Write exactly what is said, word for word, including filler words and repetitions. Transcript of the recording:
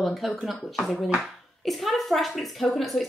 And coconut, which is a really, it's kind of fresh, but it's coconut, so it's